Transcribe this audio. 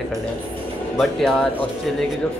खड़े हैं। बट यार ऑस्ट्रेलिया की जो